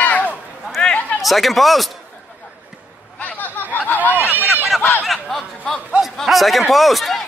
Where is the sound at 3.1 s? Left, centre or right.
Left.